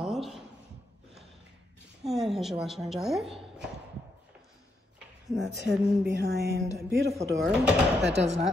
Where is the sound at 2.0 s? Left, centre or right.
Centre.